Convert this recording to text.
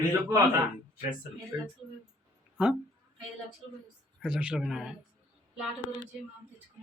5 లక్షలు. ఆ? 5 లక్షలు పోయింది. 5 లక్షలు పోయినాయి. ప్లాట్ గురించి మేము తెచ్చుకున్నాం.